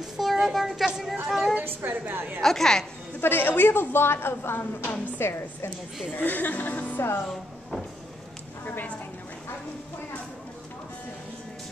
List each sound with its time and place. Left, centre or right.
0.0 s a child's voice: centre
1.6 s a woman's voice: right
2.4 s a woman's voice: centre
3.2 s a woman's voice: left
6.1 s speech: left
7.0 s a woman's voice: left